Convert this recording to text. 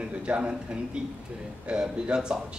那个嘉南盆地，比较早期。